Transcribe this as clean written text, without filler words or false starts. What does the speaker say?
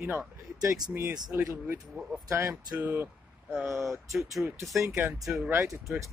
You know, it takes me a little bit of time to think and to write it, to explain.